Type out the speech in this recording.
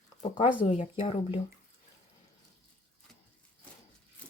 Показую, як я роблю.